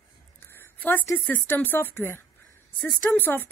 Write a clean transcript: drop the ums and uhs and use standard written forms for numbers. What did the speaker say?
First is system software. System software.